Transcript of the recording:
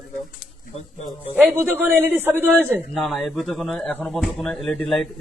এই বুথে কোনো এলইডি স্থাপিত হয়েছে? না না, এই বুথে কোনো এখনো পর্যন্ত কোনো এলইডি লাইট।